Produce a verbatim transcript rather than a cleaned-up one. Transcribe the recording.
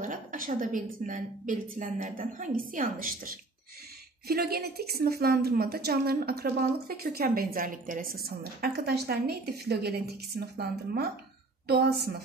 Olarak aşağıda belirtilen, belirtilenlerden hangisi yanlıştır? Filogenetik sınıflandırmada canlıların akrabalık ve köken benzerlikleri esas alınır. Arkadaşlar neydi filogenetik sınıflandırma? Doğal sınıf.